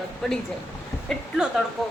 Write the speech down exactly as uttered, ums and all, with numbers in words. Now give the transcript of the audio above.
પડી જાય, એટલો તડકો.